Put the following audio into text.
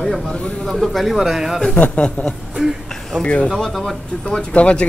भाई हमारे को नहीं पता, हम तो पहली बार आए हैं यार। तवा चिकन।